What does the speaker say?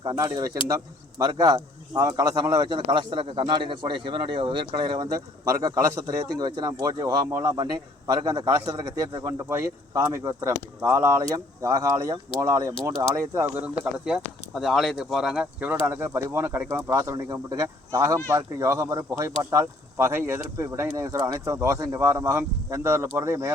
கண்ணாடியில் வச்சிருந்தோம். மறுக்கா அவன் கலசமெல்லாம் வச்சு அந்த கலசத்தில் கண்ணாடியில் இருக்கக்கூடிய சிவனுடைய உயிர்கலையில் வந்து மறுக்கா கலசத்தில் ஏற்றி இங்கே வச்சு நம்ம பூஜை ஹோமம்லாம் பண்ணி மறுக்கா அந்த கலசத்திற்கு தீர்த்தை கொண்டு போய் சாமிக்கு வைத்துறோம். பாலாலயம், யாகாலயம், மூலாலயம் 3 ஆலயத்தில் அவங்க இருந்து கடைசியாக அந்த ஆலயத்துக்கு போகிறாங்க. சிவனோட அனுக்கு பரிபூர்ண கிடைக்கும் பிரார்த்தனை பண்ணி கும்பிட்டுங்க. யாகம் பார்க்க யோகம் வரும், புகைப்பட்டால் பகை எதிர்ப்பு விடை அனைத்தும் தோஷ நிவாரணமாகும். எந்த ஒரு பொருளையும்.